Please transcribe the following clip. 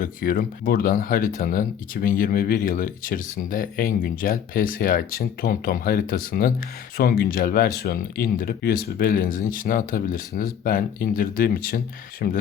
Bırakıyorum. Buradan haritanın 2021 yılı içerisinde en güncel PSA için TomTom haritasının son güncel versiyonunu indirip USB belleğinizin içine atabilirsiniz. Ben indirdiğim için şimdi